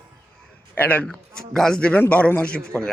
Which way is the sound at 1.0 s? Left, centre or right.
Centre.